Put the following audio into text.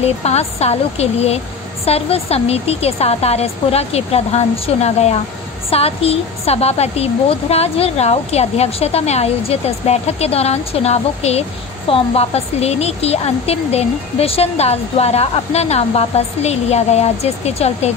5 सालों के लिए सर्वसम्मति के साथ आरएसपुरा के प्रधान चुना गया। साथ ही सभापति बोधराज राव की अध्यक्षता में आयोजित इस बैठक के दौरान चुनावों के फॉर्म वापस लेने की अंतिम दिन बिशन दास द्वारा अपना नाम वापस ले लिया गया, जिसके चलते।